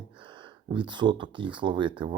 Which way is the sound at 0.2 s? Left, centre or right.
Right.